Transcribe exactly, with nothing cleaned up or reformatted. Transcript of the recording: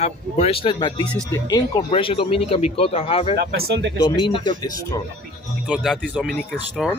Bracelet, but this is the anchor bracelet Dominican because I have a Dominican stone. Because that is Dominican stone.